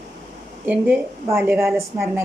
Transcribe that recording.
എന്റെ ബാല്യകാല സ്മരണ.